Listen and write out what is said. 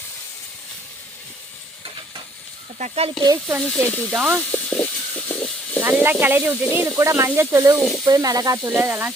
இப்போ தக்காளி பேஸ்ட் வந்து சேர்த்திட்டோம். நல்லா கிளறி விட்டுட்டு இது கூட மஞ்சத்தூள், உப்பு, மிளகாத்தூள் இதெல்லாம்.